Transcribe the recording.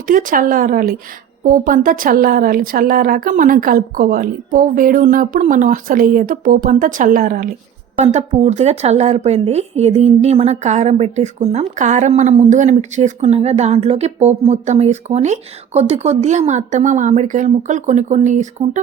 పూర్తిగా చల్లారాలి. పోపు అంతా చల్లారాలి. చల్లారాక మనం కలుపుకోవాలి. పోపు వేడి ఉన్నప్పుడు మనం అస్సలు వేయద్దు. పోపు అంతా చల్లారాలి. అంతా పూర్తిగా చల్లారిపోయింది. దీన్ని మనం కారం పెట్టేసుకుందాం. కారం మనం ముందుగానే మిక్స్ చేసుకున్నాక దాంట్లోకి పోపు మొత్తం వేసుకొని కొద్ది కొద్దిగా మా అత్తమ్మ మామిడికాయల ముక్కలు కొన్ని కొన్ని వేసుకుంటూ.